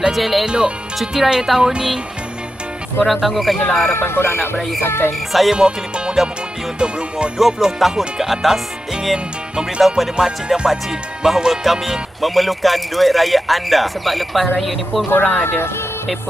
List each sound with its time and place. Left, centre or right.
0.1 s music: centre
0.5 s speech: right
0.9 s music: centre
3.1 s music: centre
3.9 s speech: left
4.4 s music: centre
4.8 s music: left
5.5 s speech: right
7.3 s music: centre
15.0 s speech: left